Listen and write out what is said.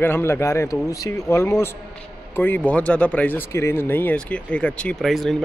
अगर हम लगा रहे हैं तो उसी ऑलमोस्ट कोई बहुत ज़्यादा प्राइजेस की रेंज नहीं है इसकी, एक अच्छी प्राइस रेंज में।